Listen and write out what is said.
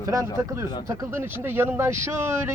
Frende takılıyorsun. Takıldığın için de yanından şöyle.